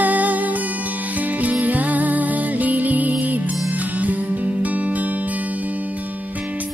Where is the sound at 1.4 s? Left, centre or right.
Right.